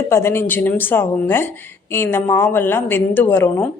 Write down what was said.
15 நிமிஷம் ஆகுங்க. இந்த மாவெல்லாம் வெந்து வரணும்.